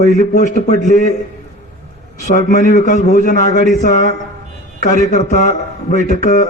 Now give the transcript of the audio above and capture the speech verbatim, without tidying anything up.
पहिली पोस्ट पडली, स्वाभिमानी विकास बहुजन आघाडीचा कार्यकर्ता बैठक.